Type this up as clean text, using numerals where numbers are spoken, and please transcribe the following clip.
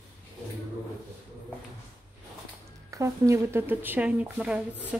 Как мне вот этот чайник нравится.